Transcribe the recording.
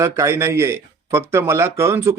काही नाहीये, फक्त मला कळून चुकलं.